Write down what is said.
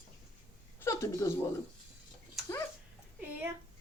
Хто тобі дозволив? Я.